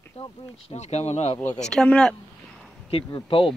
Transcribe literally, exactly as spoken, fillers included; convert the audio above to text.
Don't breach, don't He's coming up. Look. He's coming up. Keep your pole.